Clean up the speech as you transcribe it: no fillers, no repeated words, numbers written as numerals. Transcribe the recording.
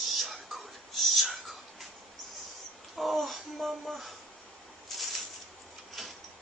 So good, so good. Oh, mama.